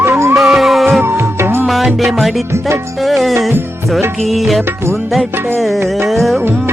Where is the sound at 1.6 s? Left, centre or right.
Centre.